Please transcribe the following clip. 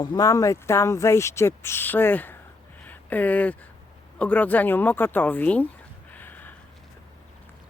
Mamy tam wejście przy ogrodzeniu Mokotowi.